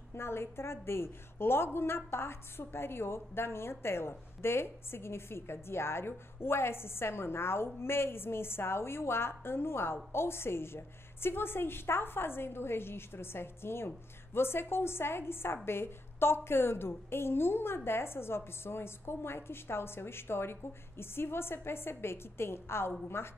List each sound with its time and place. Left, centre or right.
0.1 s a woman's voice: left